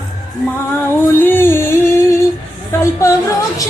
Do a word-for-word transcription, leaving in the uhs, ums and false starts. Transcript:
माऊली कल्पवृक्ष.